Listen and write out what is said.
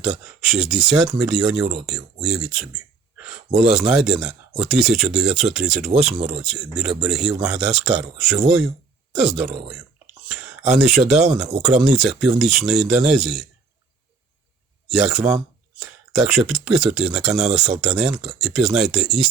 60 мільйонів років, уявіть собі. Була знайдена у 1938 році біля берегів Мадагаскару живою та здоровою. А нещодавно у крамницях Північної Індонезії. Як вам? Так що підписуйтесь на канал Салтаненко і пізнайте істину.